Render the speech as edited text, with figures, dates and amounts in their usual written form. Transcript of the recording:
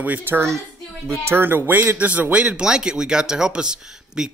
We've turned a weighted, this is a weighted blanket we got to help us be